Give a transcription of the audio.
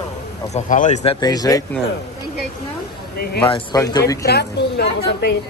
Ela só fala isso, né? Tem jeito não. Tem jeito não? Vai, escolhe teu biquíni. Pra tudo, meu amor, só tem.